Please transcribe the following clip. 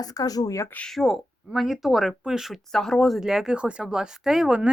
Скажу, якщо монітори пишуть загрози для якихось областей, вони